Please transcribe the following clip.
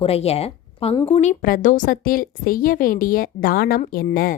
குறைய பங்குனி பிரதோஷத்தில் செய்ய வேண்டிய தானம் என்ன?